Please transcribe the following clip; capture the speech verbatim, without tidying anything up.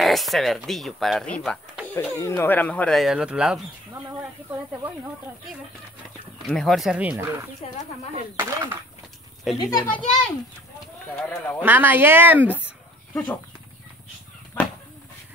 Ese verdillo para arriba. ¿No era mejor de ahí del otro lado? No, mejor aquí con este vos y nosotros aquí, ¿ves? Mejor se arruina. Así se agarra más el dilema. El dilema. ¡Mama James! ¡Chucho!